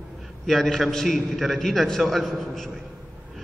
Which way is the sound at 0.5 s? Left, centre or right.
Centre.